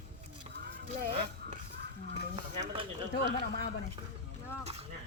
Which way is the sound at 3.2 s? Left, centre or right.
Left.